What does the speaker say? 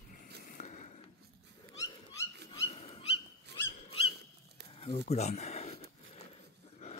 Uglan.